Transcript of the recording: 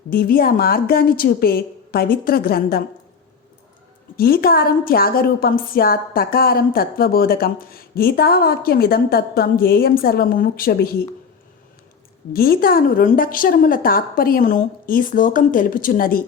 దివ్య మార్గాన్ని చూపే పవిత్ర గ్రంథం. గీకారం త్యాగరూపం స్యాత్ తకారం తత్వబోధకం గీతావాక్యమిదం తత్వం ధ్యేయం సర్వముముక్షభిః. గీతాను రెండక్షరముల తాత్పర్యమును ఈ శ్లోకం తెలుపుచున్నది.